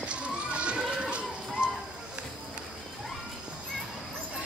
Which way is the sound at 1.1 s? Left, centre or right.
Right.